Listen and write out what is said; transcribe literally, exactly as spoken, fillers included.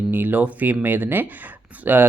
లో ఫీమ్ మీదనే.